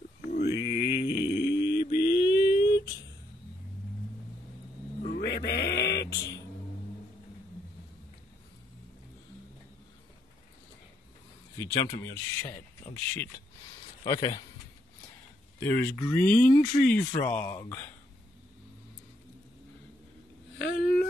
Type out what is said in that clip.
Ribbit. Ribbit. If you jumped at me, I'd shit. I'd shit. Okay. There is green tree frog. Hello.